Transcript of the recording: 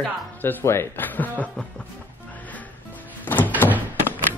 Just wait. No.